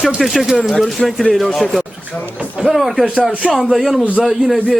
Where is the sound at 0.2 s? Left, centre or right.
Centre.